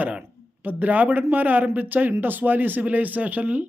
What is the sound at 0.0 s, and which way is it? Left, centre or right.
A man's voice, right.